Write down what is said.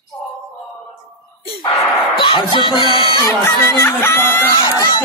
A vše v pořádku a sledujeme pátá.